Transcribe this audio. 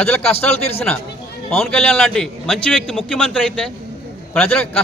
ప్రజల కష్టాలు తీర్చిన పవన్ కళ్యాణ్ లాంటి మంచి వ్యక్తి ముఖ్యమంత్రి అయితే ప్రజల